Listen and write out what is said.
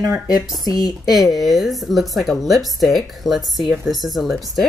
Our Ipsy is, looks like a lipstick. Let's see if this is a lipstick.